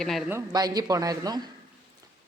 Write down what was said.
ബാങ്കിൽ പോകണമായിരുന്നു.